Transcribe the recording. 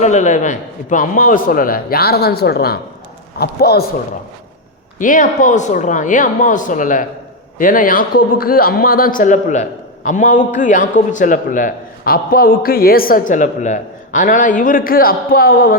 சொல்லலை இவன். இப்போ அம்மாவை சொல்லலை, யாரை தான் சொல்கிறான்? அப்பாவை சொல்கிறான். ஏன் அப்பாவை சொல்கிறான்? ஏன் அம்மாவை சொல்லலை? ஏன்னா யாக்கோபுக்கு அம்மா தான் செல்லப்பிள்ளை, அம்மாவுக்கு யாக்கோபு செல்லப்பிள்ளை, அப்பாவுக்கு ஏசா செல்லப்பிள்ளை. அதனால் இவருக்கு அப்பாவை.